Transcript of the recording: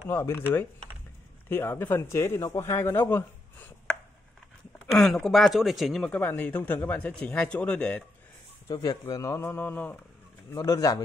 Nó ở bên dưới. Thì ở cái phần chế thì nó có hai con ốc thôi. Nó có ba chỗ để chỉnh, nhưng mà các bạn thì thông thường các bạn sẽ chỉnh hai chỗ thôi để cho việc là nó đơn giản.